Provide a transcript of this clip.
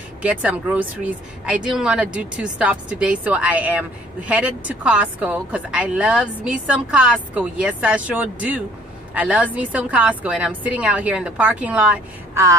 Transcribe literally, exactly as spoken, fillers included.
Get some groceries. I didn't want to do two stops today, so I am headed to Costco because I loves me some Costco. Yes, I sure do. I loves me some Costco, and I'm sitting out here in the parking lot. Uh,